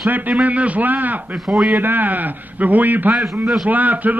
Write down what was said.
Accept Him in this life before you die, before you pass from this life to